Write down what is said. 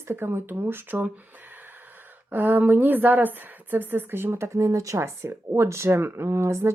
Тому що мені зараз це все, скажімо так, не на часі. Отже,